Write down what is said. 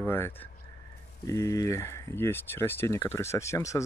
И есть растения, которые совсем